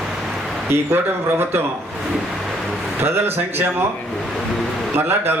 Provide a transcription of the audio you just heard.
ఈ కూటమి ప్రభుత్వం ప్రజల సంక్షేమం మరలా డెవలప్.